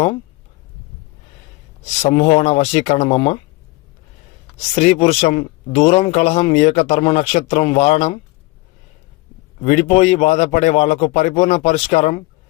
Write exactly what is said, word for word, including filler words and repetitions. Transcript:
సంమోహన వశీకరణమమ్మ. స్త్రీ పురుషం దూరం, కలహం, ఏకధర్మ నక్షత్రం వారణం, విడిపోయి బాధపడే వాళ్లకు పరిపూర్ణ పరిష్కారం.